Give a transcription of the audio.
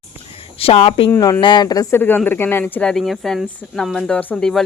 ஷாப்பிங்னு ஒன்று ட்ரெஸ் எடுக்க வந்திருக்கேன்னு நினச்சிடாதீங்க ஃப்ரெண்ட்ஸ். நம்ம இந்த வருஷம் தீபாவளி.